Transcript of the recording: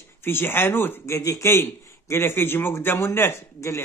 في شي حانوت؟ قال لي كاين. قال لي كيجمعوا قدامه الناس؟ قال لي.